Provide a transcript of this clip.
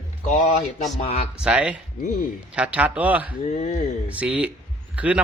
ก็เห็ดน้ำหมาก ใส นี่ ชัดๆ โอ้ นี่ สีคือน้